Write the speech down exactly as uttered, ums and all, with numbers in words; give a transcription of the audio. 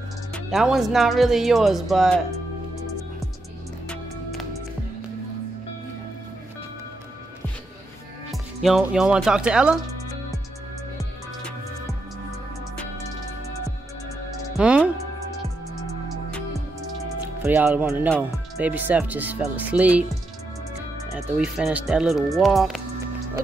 That one's not really yours, but you don't, you don't wanna talk to Ella? Hmm? For y'all that wanna know, Baby Seth just fell asleep after we finished that little walk.